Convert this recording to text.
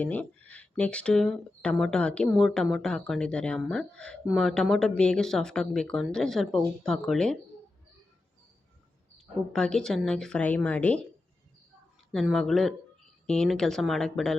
Next tomato ಹಾಕಿ, 3 tomato ಹಾಕ್ಕೊಂಡಿದ್ದಾರೆ ಅಮ್ಮ. Tomato ಬೇಗ soft ಆಗಬೇಕು ಅಂದರೆ ಸ್ವಲ್ಪ ಉಪ್ಪು ಹಾಕ್ಕೊಳ್ಳಿ. ಉಪ್ಪು ಹಾಕಿ ಚೆನ್ನಾಗಿ ಫ್ರೈ ಮಾಡಿ. ನನ್ನ ಮಗಳು ಏನು ಕೆಲಸ ಮಾಡೋಕ್ಕೆ ಬಿಡಲ್ಲ.